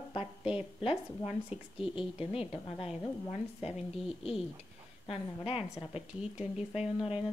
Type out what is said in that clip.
10 plus 168 എന്ന് കിട്ടും. അതായത് 178 ഇതാണ് നമ്മുടെ ആൻസർ. അപ്പോൾ T25 എന്ന് പറയുന്നത്.